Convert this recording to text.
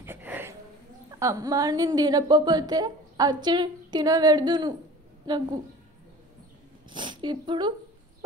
అమ్మ నేను తినకపోతే వచ్చి తినబెడుదును నాకు. ఇప్పుడు.